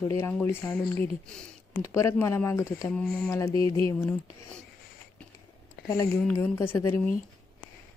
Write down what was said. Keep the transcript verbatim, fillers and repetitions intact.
थोडी रांगोळी सांडून गेली. परत मला मागत होता, मम्मा मला दे दे म्हणून. त्याला घेऊन घेऊन कसं तरी मी.